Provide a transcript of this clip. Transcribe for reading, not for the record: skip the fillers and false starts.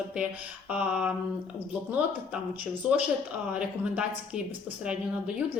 В блокнот там чи в зошит рекомендації, які я безпосередньо надаю для.